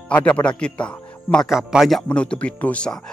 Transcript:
ada pada kita, maka banyak menutupi dosa.